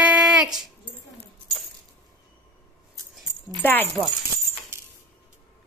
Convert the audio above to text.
Bad boy.